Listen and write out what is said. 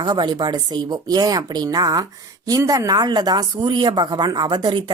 வழிபாடு செய்வோம். ஏன் அப்படின்னா இந்த நாள்ல தான் சூரிய பகவான் அவதரித்த.